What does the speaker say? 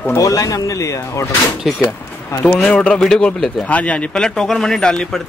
Online हमने लिया है ऑर्डर। ठीक है, तो उन्होंने order video call पे लेते हैं। हाँ जी हाँ जी, पहले टोकन मनी डालनी पड़ती।